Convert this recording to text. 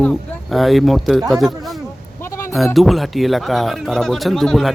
এই মুহূর্তে তাদের দুবলহাটি এলাকা, তারা বলছেন দুবলহাটি।